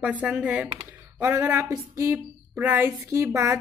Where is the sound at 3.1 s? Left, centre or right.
Right.